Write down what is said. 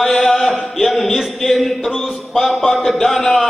Yang miskin terus papa ke dana.